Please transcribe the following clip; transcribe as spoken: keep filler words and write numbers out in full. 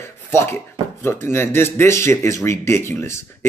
Fuck it. This, this shit is ridiculous.